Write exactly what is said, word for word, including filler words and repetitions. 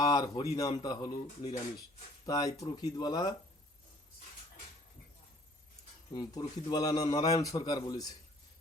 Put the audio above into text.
আর হরিনামটা হলো নিরামিষ। তাই প্রকৃতওয়ালা প্রকৃতওয়ালা না নারায়ণ সরকার বলেছে।